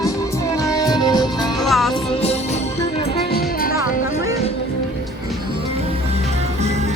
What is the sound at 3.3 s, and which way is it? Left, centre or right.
Music, left.